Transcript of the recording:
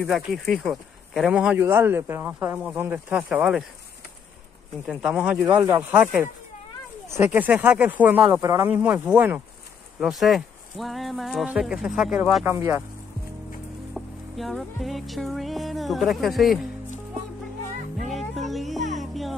Vive aquí fijo. Queremos ayudarle, pero no sabemos dónde está, chavales. Intentamos ayudarle al hacker. Sé que ese hacker fue malo, pero ahora mismo es bueno. Lo sé. Lo sé que ese hacker va a cambiar. ¿Tú crees que sí?